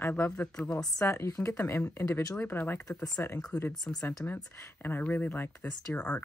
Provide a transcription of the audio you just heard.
I love that the little set, you can get them individually, but I like that the set included some sentiments, and I really liked this Dear Art.